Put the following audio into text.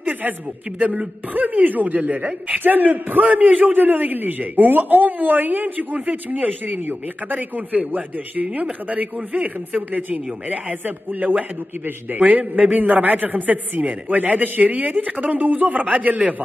دير تحسبوا كيبدا من le premier jour ديال les règles حتى le premier jour ديال les règles اللي جاي. هو en moyenne تيكون فيه 28 يوم، يقدر يكون فيه 21 يوم، يقدر يكون فيه 35 يوم، على حسب كل واحد وكيفاش داير. المهم ما بين 4 حتى 5 السيمانات. وهاد العادة الشهرية هادي تقدروا ندوزوها في 4 ديال les phases.